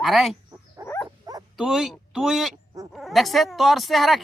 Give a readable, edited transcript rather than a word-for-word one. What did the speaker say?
আরে তুই তুই দেখছে তোর চেহারা।